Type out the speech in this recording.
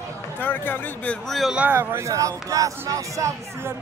Turn the camera, this bitch real live right now. Shout out to guys from out south, you feel me?